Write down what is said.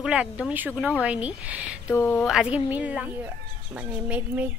একদমই শুকনো হয়নি, তো আজকে মিললাম, মানে মেঘ মেঘ।